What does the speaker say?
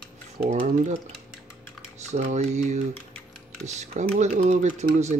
Formed up. So you just scramble it a little bit to loosen.